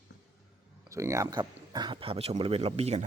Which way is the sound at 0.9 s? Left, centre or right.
Centre.